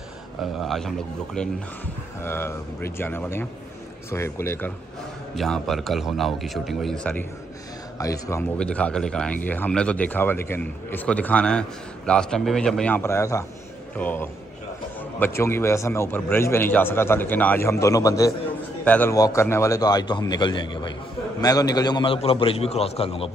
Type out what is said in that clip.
आज हम लोग ब्रुकलिन ब्रिज जाने वाले हैं सोहेब को लेकर, जहाँ पर कल हो ना हो की शूटिंग हुई सारी। आज इसको हम वो भी दिखा कर लेकर आएंगे। हमने तो देखा हुआ लेकिन इसको दिखाना है। लास्ट टाइम भी मैं जब मैं यहाँ पर आया था तो बच्चों की वजह से मैं ऊपर ब्रिज पे नहीं जा सका था, लेकिन आज हम दोनों बंदे पैदल वॉक करने वाले, तो आज तो हम निकल जाएंगे भाई। मैं तो निकल जाऊँगा, मैं तो पूरा ब्रिज भी क्रॉस कर लूँगा।